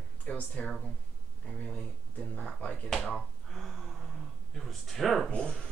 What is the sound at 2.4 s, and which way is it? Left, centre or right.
Speech, centre.